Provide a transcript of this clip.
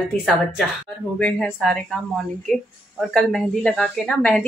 सा बच्चा। और हो गए हैं सारे काम मॉर्निंग के। और कल मेहंदी लगा के ना, मेहंदी।